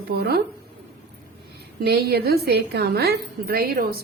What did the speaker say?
போகிறோம். நெய் எதுவும் சேர்க்காம ட்ரை ரோஸ்ட்.